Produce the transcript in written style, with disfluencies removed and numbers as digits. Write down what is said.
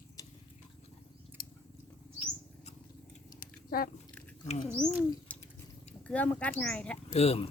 แซ่บ มะเขือมากัดง่ายแท้ เออ